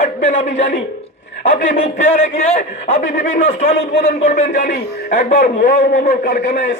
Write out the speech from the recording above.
হাঁটবেন আমি জানি, আপনি বুক ফেয়ারে গিয়ে আপনি বিভিন্ন স্টল উদ্বোধন করবেন জানি। একবার মোয়া মোমোর কারখানায়।